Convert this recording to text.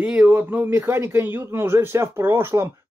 И вот, ну, механика Ньютона уже вся в прошлом.